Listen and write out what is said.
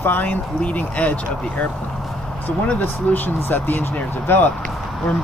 Fine leading edge of the airplane. So one of the solutions that the engineers developed were